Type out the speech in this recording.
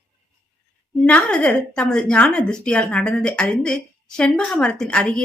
நாரதர் தமது ஞான திருஷ்டியால் நடந்ததை அறிந்து செண்பக மரத்தின் அருகே